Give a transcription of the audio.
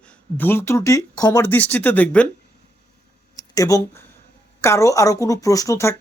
ভুল ত্রুটি ক্ষমার দৃষ্টিতে দেখবেন এবং কারো আরও কোনো প্রশ্ন থাকলে।